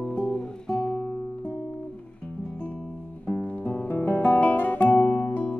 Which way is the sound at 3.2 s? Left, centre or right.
Left.